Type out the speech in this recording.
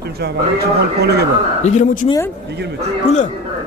Yumshoq balon, чехол poliga bor. 23 ming? 23. Puli?